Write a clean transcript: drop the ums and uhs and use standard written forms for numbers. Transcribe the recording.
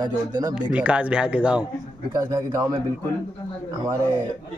जोड़ देना। विकास भैया के गांव। विकास भैया के गांव में बिल्कुल हमारे।